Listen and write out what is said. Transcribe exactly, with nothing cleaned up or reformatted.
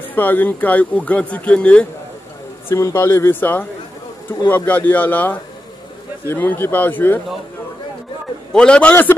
Farine kay ou grand tikene. Si moun pa leve ça, tout moun ap gade ya là. C'est moun qui pas jouer. Oh là, il va rester.